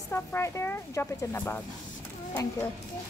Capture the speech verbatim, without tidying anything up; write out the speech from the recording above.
Stuff right there, drop it in the bag. Thank you.